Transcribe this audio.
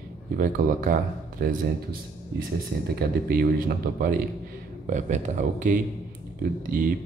E vai colocar 360, que é a DPI original do aparelho. Vai apertar OK e.